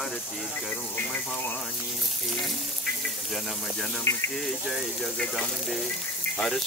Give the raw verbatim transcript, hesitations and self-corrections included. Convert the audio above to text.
आरती करूं मैं भवानी की। जन्म जन्म के जय जगदम्बे हर।